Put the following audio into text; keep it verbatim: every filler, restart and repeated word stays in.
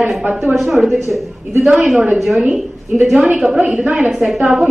எனக்கு பத்து வருஷம் எடுத்துச்சு. இதுதான் என்னோட ஜேர்னி. இந்த ஜேர்னிக்கு அப்புறம் இதுதான் எனக்கு செட் ஆகும்.